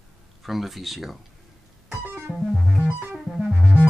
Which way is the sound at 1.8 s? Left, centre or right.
Right.